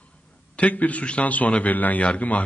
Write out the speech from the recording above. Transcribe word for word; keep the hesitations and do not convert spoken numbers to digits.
Tek bir suçtan sonra verilen yargı